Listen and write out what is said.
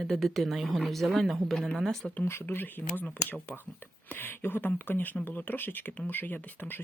Де дитина його не взяла і на губи не нанесла, тому що дуже хімозно почав пахнути. Його там, звісно, було трошечки, тому що я десь там щось.